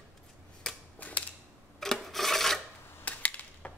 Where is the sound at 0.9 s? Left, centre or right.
Left.